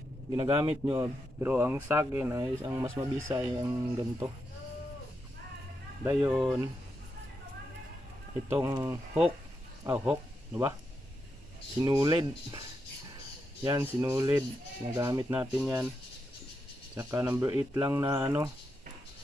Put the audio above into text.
Ginagamit nyo, pero ang sa akin ay ang mas mabisa ay ang ganito. Dayon itong hook, hook, no ba? Sinulid. Yan, sinulid. Ginagamit natin yan. Tsaka number 8 lang na ano.